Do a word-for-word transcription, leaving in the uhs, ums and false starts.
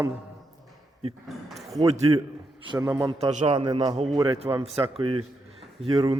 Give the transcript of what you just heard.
І в ході ще на монтажа не наговорять вам всякої ерунди.